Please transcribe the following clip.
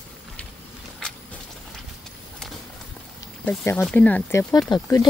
Bây giờ có tên nào sẽ phốt ở cứ.